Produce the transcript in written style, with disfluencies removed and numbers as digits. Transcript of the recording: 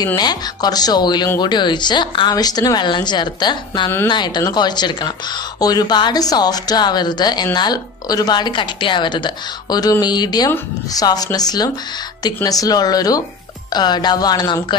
പിന്നെ കുറച്ച് ഓയിലും കൂടി ഒഴിച്ച് ആവശ്യത്തിന് വെള്ളം ചേർത്ത് നന്നായിട്ടൊന്ന് കുഴച്ചെടുക്കണം. ഒരുപാട് സോഫ്റ്റും ആവരുത്, എന്നാൽ ഒരുപാട് കട്ടിയാവരുത്. ഒരു മീഡിയം സോഫ്റ്റ്നെസ്സിലും തിക്നെസ്സിലും ഉള്ളൊരു ഡവാണ് നമുക്ക്.